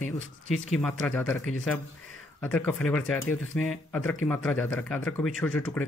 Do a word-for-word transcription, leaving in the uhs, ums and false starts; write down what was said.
हैं उस चीज़ की मात्रा ज़्यादा रखें। जैसे आप अदरक का फ्लेवर चाहते हो तो उसमें अदरक की मात्रा ज़्यादा रखें। अदरक को भी छोटे छोटे टुकड़े।